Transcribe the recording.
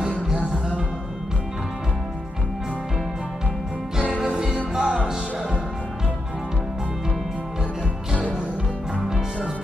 Casanova. Get him to feel Marshall. And kill him with self.